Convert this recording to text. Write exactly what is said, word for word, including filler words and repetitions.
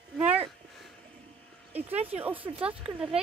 Maar ik weet niet of we dat kunnen regelen.